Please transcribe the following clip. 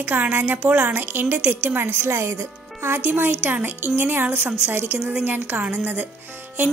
കാണാഞ്ഞപ്പോഴാണ് എന്റെ തെറ്റ് മനസ്സിലായത്. ആദ്യമായിട്ടാണ് ഇങ്ങനെ ആൾ സംസാരിക്കുന്നത് ഞാൻ കാണുന്നത്.